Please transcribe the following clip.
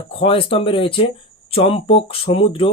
খ স্তম্ভে রয়েছে চম্পক সমুদ্র।